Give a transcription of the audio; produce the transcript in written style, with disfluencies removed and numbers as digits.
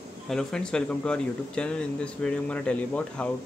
Hello friends, welcome to our YouTube channel. In this video I'm going to tell you about how